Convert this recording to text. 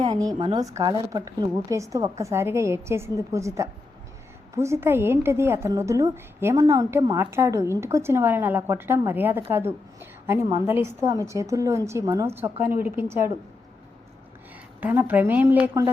అని మనోజ్ కాలర్ పట్టుకుని ఊపేస్తూ ఒక్కసారిగా ఏడ్చేసింది పూజిత. పూజిత, ఏంటది? అతను వదులు, ఏమన్నా ఉంటే మాట్లాడు, ఇంటికొచ్చిన వాళ్ళని అలా కొట్టడం మర్యాద కాదు అని మందలిస్తూ ఆమె చేతుల్లోంచి మనోజ్ చొక్కాని విడిపించాడు. తన ప్రమేయం లేకుండా.